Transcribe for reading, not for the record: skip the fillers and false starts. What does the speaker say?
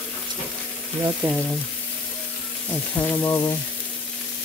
Look at them. And turn them over.